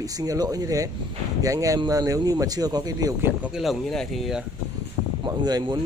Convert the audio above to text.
Sinh ra lỗi như thế. Thì anh em nếu như mà chưa có cái điều kiện có cái lồng như này thì mọi người muốn.